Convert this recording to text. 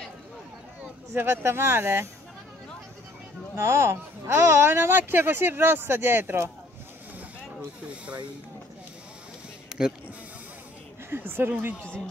Ti sei fatta male? No. Oh, hai una macchia così rossa dietro. Luce di traino. Sono un.